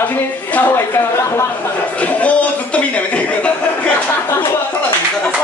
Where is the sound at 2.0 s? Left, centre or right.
Centre.